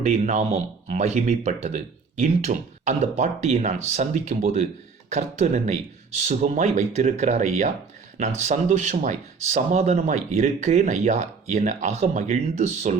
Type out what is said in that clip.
நாமம் மகிமைப்பட்டது. இன்றும் அந்த பாட்டியை நான் சந்திக்கும் போது, கர்த்தர் என்னை சுகமாய் வைத்திருக்கிறார் ஐயா, நான் சந்தோஷமாய் சமாதானமாய் இருக்கிறேன் ஐயா என அகமகிழ்ந்து சொல்.